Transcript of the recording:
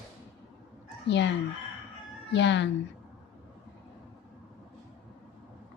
Yan. Yan.